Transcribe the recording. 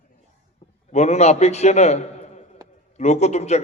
म्हणून अपेक्षेनं लोक तुमच्या.